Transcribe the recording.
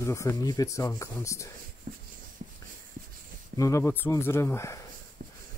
Dafür nie bezahlen kannst. Nun aber zu unserem